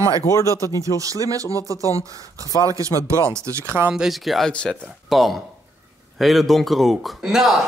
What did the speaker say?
Maar ik hoorde dat dat niet heel slim is, omdat dat dan gevaarlijk is met brand. Dus ik ga hem deze keer uitzetten. Bam. Hele donkere hoek. Nou,